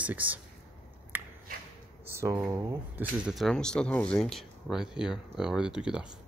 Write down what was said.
6. So this is the thermostat housing right here. I already took it off.